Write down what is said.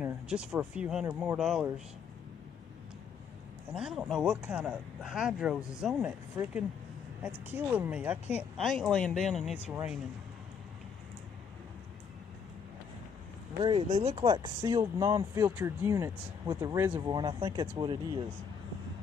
Just for a few hundred more dollars. And I don't know what kind of hydros is on that freaking. That's killing me. I ain't laying down and it's raining. They look like sealed, non-filtered units with a reservoir, and I think that's what it is.